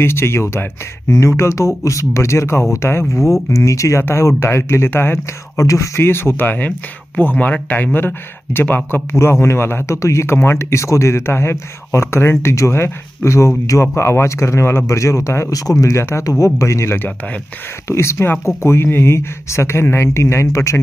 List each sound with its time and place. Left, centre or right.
0.0 s speech: left
3.2 s speech: centre
3.4 s speech: left
5.6 s speech: left
6.0 s speech: left
9.2 s speech: left
9.8 s speech: left
15.0 s speech: left
15.5 s speech: left